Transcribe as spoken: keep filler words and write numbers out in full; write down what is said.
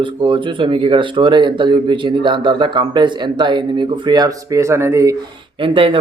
చూసుకోవచ్చు. సో మీకు ఇక్కడ స్టోరేజ్ ఎంత చూపించింది, దాని తర్వాత కంప్రెస్ ఎంత అయింది, మీకు free of space అనేది ఎంత అయిందో.